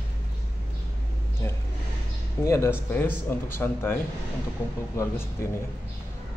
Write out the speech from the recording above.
Ya. Ini ada space untuk santai, untuk kumpul keluarga seperti ini ya.